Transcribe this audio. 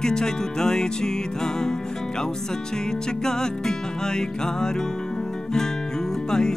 Chay tutaychita kawsachay chikaqpi haykaru yupay.